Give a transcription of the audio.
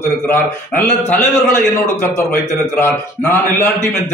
கொடுத்திருக்கிறார். நல்ல தலைவர்களை என்னோடு கர்த்தர் வைத்திருக்கிறார். நான் இல்லாட்டியும் என்